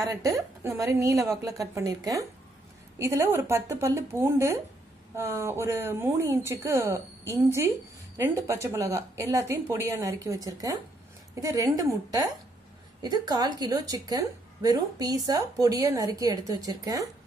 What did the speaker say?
Carrot இந்த மாதிரி நீல வாக்கில் கட் பண்ணியிருக்கேன். இதில் ஒரு 10 பல்லு பூண்டு, ஒரு 3 இன்ச்சுக்கு இஞ்சி, 2 பச்சை மிளகாய் எல்லாத்தையும் பொடியாக நறுக்கி வச்சுருக்கேன். இது 2 முட்டை, இது 1/4 கிலோ சிக்கன் வெறும் பீஸா பொடியாக நறுக்கி எடுத்து வச்சிருக்கேன்.